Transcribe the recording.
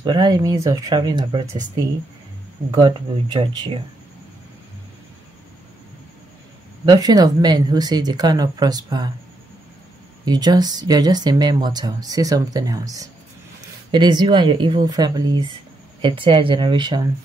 Without the means of traveling abroad to stay, God will judge you. Doctrine of men who say they cannot prosper. You're just a mere mortal. Say something else. It is you and your evil families, entire generation.